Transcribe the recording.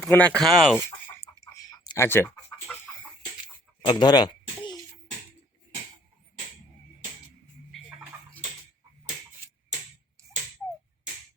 না খাও। আচ্ছা, ধরো।